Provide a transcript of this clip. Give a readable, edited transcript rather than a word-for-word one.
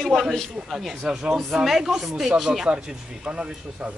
Zarządzam 8 stycznia. przymusowe otwarcie drzwi. Panowie ślusarze.